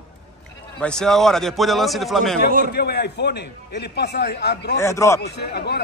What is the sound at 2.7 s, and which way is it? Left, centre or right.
A man's voice, left.